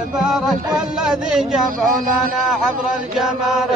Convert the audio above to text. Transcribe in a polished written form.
بارك والذي جابوا لنا عبر الجمارك.